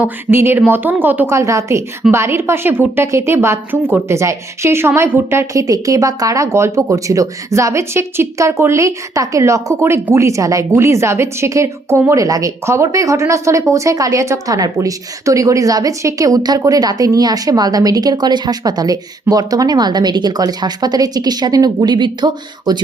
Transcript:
দিনের মতন গতকাল রাতে বাড়ির পাশে ভুট্টা খেতে বাথরুম করতে যায়। সেই সময় ভুট্টার খেতে কে বা কারা গল্প করছিল। জাবেদ শেখ চিৎকার করলেই তাকে লক্ষ্য করে গুলি চালায়। গুলি জাবেদ শেখের কোমরে লাগে। খবর পেয়ে ঘটনাস্থলে পৌঁছায় কালিয়াচক থানার পুলিশ। তড়িঘড়ি জাবেদ শেখকে উদ্ধার করে রাতে নিয়ে আসে মালদা মেডিকেল কলেজ হাসপাতালে। বর্তমানে মালদা মেডিকেল কলেজ হাসপাতালে চিকিৎসাধীন গুলিবিদ্ধ ও।